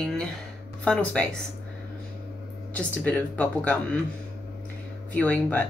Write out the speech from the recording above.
Final space. Just a bit of bubblegum viewing, but